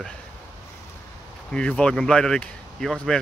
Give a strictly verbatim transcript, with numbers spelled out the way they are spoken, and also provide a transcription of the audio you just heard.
In ieder geval, ik ben blij dat ik hierachter ben.